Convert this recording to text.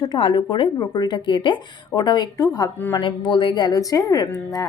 ছোটো আলু করে ব্রোকলিটা কেটে ওটাও একটু ভাব মানে বলে গেল যে।